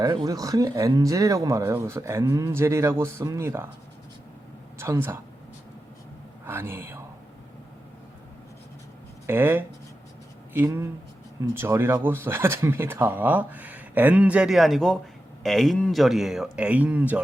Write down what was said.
우리 흔히 angel이라고 말해요. 그래서 angel이라고 씁니다. 천사. 아니에요. Angel이라고 써야 됩니다. Angel이 아니고 angel이에요. Angel.